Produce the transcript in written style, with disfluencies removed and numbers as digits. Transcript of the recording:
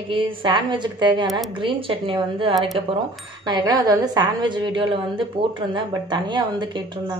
இன்றைக்கி சாண்ட்விட்சுக்கு தேவையான க்ரீன் சட்னி வந்து அரைக்க போகிறோம். நான் ஏற்கனவே அதை வந்து சாண்ட்விச் வீடியோவில் வந்து போட்டிருந்தேன். பட் தனியாக வந்து கேட்டிருந்தாங்க.